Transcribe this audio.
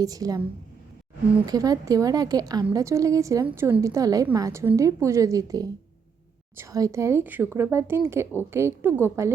গেছিলাম। মুখে ভাত দেওয়ার আগে আমরা চলে গেছিলাম চণ্ডীতলায় মা চণ্ডীর পুজো দিতে। 6 তারিখ শুক্রবার দিনকে ওকে একটু গোপালের।